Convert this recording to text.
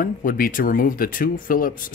One would be to remove the two Phillips